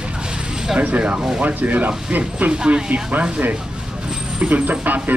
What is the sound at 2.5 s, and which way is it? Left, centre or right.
Speech, right.